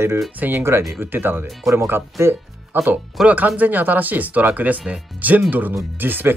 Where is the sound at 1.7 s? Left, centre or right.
Right.